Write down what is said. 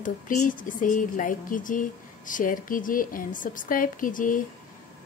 तो प्लीज़ इसे लाइक कीजिए, शेयर कीजिए एंड सब्सक्राइब कीजिए।